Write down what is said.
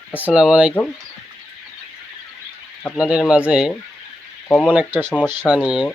আসসালামু আলাইকুম। আপনাদের মাঝে কমন একটা সমস্যা নিয়ে।